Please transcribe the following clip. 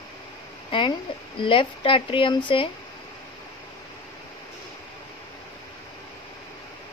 And left atrium से।